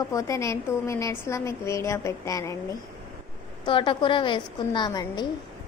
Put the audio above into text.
కాకపోతే నేను 2 మినిట్స్లో మీకు వీడియో పెట్టానండి. తోటకూర వేసుకుందామండి.